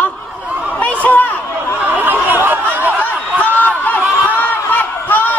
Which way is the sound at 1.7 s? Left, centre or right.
Right.